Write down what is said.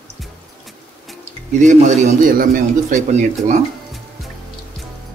இதே மாதிரி வந்து எல்லாமே வந்து ஃப்ரை பண்ணி எடுத்துக்கலாம்.